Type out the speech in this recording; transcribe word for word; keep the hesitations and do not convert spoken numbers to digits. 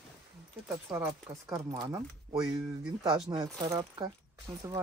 Это царапка с карманом. Ой, винтажная царапка называется.